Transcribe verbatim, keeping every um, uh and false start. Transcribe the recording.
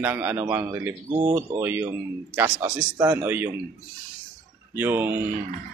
Ng anumang relief good o yung cash assistance o yung yung.